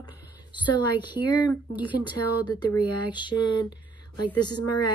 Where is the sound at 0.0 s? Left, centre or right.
Centre.